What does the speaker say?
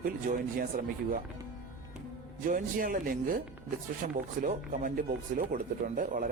Join ചെയ്യാൻ ശ്രമിക്കുക. Join ചെയ്യാനുള്ള ലിങ്ക് ഡിസ്ക്രിപ്ഷൻ ബോക്സിലോ കമന്റ് ബോക്സിലോ കൊടുത്തിട്ടുണ്ട്. വളരെ.